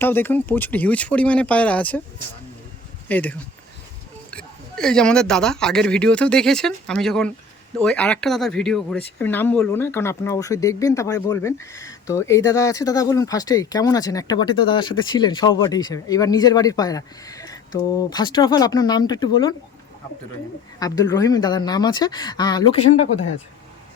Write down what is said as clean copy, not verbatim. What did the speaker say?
তাও দেখুন প্রচুর হিউজ পরিমাণে পায়রা আছে। এই দেখুন, এই যে আমাদের দাদা, আগের ভিডিওতেও দেখেছেন, আমি যখন ওই আর একটা দাদার ভিডিও করেছি, আমি নাম বলবো না কারণ আপনারা অবশ্যই দেখবেন তারপরে বলবেন। তো এই দাদা আছে, দাদা বলুন ফার্স্টেই কেমন আছেন? একটা পার্টি তো দাদার সাথে ছিলেন সহপাঠী হিসেবে, এবার নিজের বাড়ির পায়রা। তো first of all আপনার নামটা একটু বলুন। আব্দুর রহিম। আব্দুল রহিম দাদার নাম আছে। লোকেশনটা কোথায় আছে?